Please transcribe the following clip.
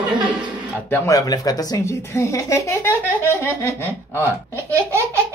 Até a mulher ficar até sem jeito. Olha lá.